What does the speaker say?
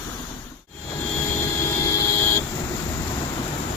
(no speech)